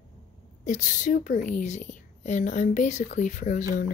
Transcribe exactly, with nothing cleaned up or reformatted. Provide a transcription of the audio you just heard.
It's super easy, and I'm basically Frozone.